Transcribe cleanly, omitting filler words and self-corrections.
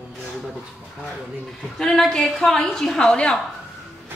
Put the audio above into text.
Cho nên nó ces kho los yeej tsis haum li os.